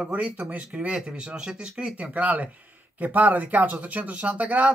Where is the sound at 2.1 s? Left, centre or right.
Right.